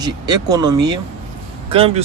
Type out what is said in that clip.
De economia, câmbio.